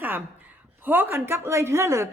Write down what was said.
ค่ะ พ้อกันกับเอื้อยเทื่อเลย